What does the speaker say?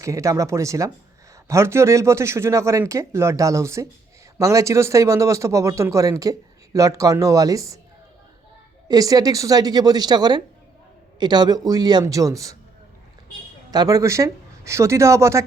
এটা আমরা পড়েছিলাম। ভারতীয় রেলপথের সূচনা করেন কে? লর্ড ডালহৌসি। বাংলায় চিরস্থায়ী বন্দোবস্ত প্রবর্তন করেন কে? Lord Cornwallis. Asiatic সোসাইটিকে প্রতিষ্ঠা করেন? এটা হবে উইলিয়াম জোন্স। তারপরে কোশ্চেন, সতীদাহ প্রথা।